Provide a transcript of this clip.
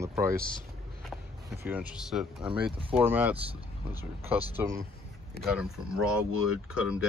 The price, if you're interested. I made the floor mats. Those are custom. I got them from Rawood, cut them